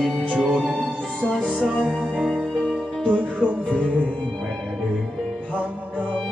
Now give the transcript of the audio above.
Chốn xa xăm, tôi không về mẹ đêm tháng năm.